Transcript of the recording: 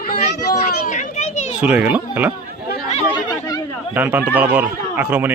শুরু হয়ে গেল খেলা। ডান প্রান্ত বরাবর আক্রমণে।